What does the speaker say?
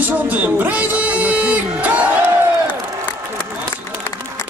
10. Brady.